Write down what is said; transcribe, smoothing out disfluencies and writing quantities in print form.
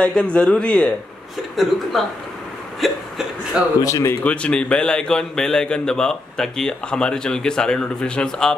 Icon जरूरी है। रुकना। कुछ नहीं, कुछ नहीं, बेल आइकन दबाओ ताकि हमारे चैनल के सारे नोटिफिकेशंस आप।